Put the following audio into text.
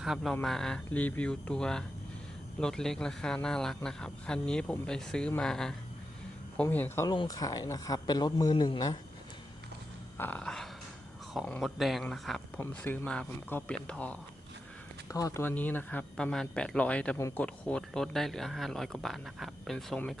ครับเรามารีวิวตัว รถเล็กราคาน่ารักนะครับ คันนี้ผมไปซื้อมา ผมเห็นเขาลงขายนะครับ เป็นรถมือหนึ่งนะ ของมดแดงนะครับ ผมซื้อมาผมก็เปลี่ยนท่อตัวนี้นะครับ ประมาณ 800 แต่ผมกดโค้ดลดได้เหลือ 500 กว่าบาทนะครับ เป็นทรงเม